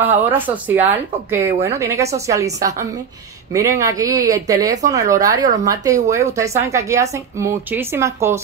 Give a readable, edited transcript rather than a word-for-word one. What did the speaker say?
Trabajadora social, porque bueno, tiene que socializarme. Miren aquí el teléfono, el horario, los martes y jueves. Ustedes saben que aquí hacen muchísimas cosas.